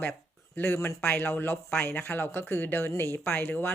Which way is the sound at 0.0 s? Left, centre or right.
Left.